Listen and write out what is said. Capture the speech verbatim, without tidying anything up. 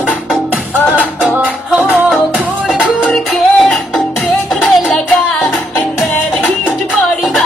हो घूर घूर के देखने लगा ये नैन हीट बॉडी।